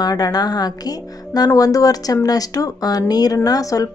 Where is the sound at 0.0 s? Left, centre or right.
Left.